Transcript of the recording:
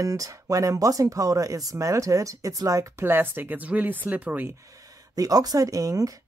And when embossing powder is melted, it's like plastic, it's really slippery. The oxide ink